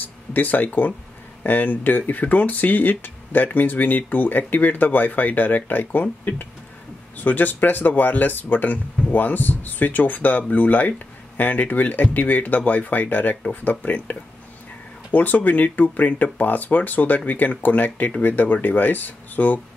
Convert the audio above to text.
This icon, and if you don't see it, that means we need to activate the Wi-Fi Direct icon. So just press the wireless button once, switch off the blue light, and it will activate the Wi-Fi Direct of the printer. Also, we need to print a password so that we can connect it with our device. So